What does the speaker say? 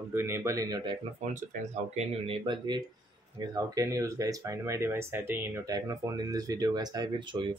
To enable in your Tecno phone. So friends, how can you enable it? Guys, how can you use guys find my device setting in your Tecno phone? In this video guys, I will show you.